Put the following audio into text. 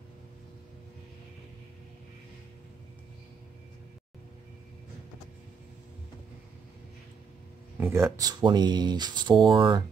We got 24.